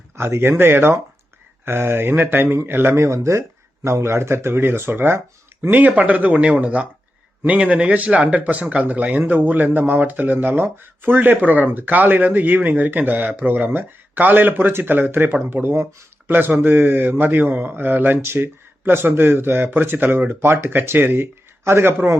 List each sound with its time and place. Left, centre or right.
0.2 s a man's voice: right
3.0 s speech: right
5.7 s a man's voice: right